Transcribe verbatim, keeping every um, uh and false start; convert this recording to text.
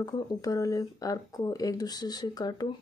ऊपर वाले आर्क को एक दूसरे से काटो।